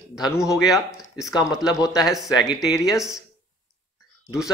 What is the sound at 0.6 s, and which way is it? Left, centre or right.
Speech, centre.